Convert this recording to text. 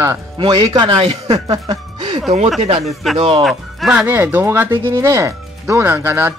もうええかなと思ってたんですけど、まあね、動画的にね、どうなんかなっ